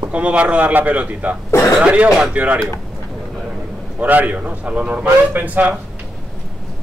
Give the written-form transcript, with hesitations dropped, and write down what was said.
¿Cómo va a rodar la pelotita? ¿Horario o antihorario? Horario, ¿no? O sea, lo normal es pensar.